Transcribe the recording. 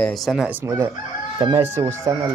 سنة اسمه إيه ده تماسي، والسنة.